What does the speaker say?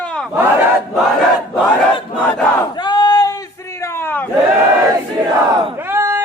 Bharat Bharat Bharat Mata. Jai Sriram. Jai Sriram. Jai.